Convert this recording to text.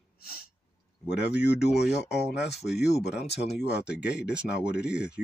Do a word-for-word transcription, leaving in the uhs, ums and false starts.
Whatever you do on your own, that's for you. But I'm telling you out the gate, that's not what it is.